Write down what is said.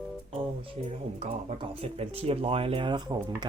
โอเคครับผมก็ประกอบเสร็จเป็นที่เรียบร้อยแล้วนะครับผม